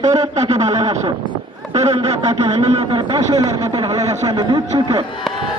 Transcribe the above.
তরুণ তাকে ভালোবাসে, তরুণরা তাকে হ্যামিলিয়নের বাসের মতো ভালোবাসে। আমি দিচ্ছি।